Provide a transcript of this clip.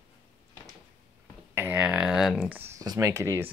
And just make it easy.